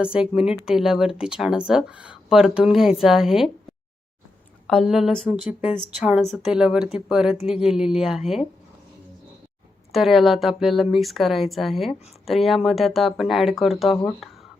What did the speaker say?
असं 1 मिनिट तेलावरती छान असं परतून घ्यायचं आहे. आलं लसूणची पेस्ट छान असं तेलावरती परतली गेलेली आहे. तर याला आता आपल्याला मिक्स करायचं आहे. तर यामध्ये आता आपण ॲड करतो आहोत.